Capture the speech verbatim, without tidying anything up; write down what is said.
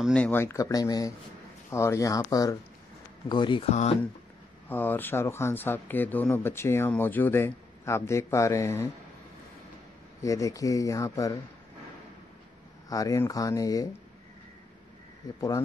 सामने वाइट कपड़े में और यहाँ पर गौरी खान और शाहरुख खान साहब के दोनों बच्चे यहाँ मौजूद हैं, आप देख पा रहे हैं। ये देखिए यहाँ पर आर्यन खान है, ये ये पुराना।